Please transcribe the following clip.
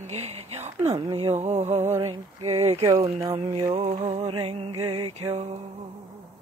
Nam yo renge kyo, Nam yo renge kyo.